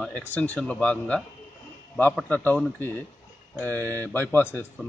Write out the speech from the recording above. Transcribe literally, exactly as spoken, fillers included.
ఎక్స్టెన్షన్లో భాగంగా బాపట్ల టౌన్కి బైపాస్ వేస్తున్న.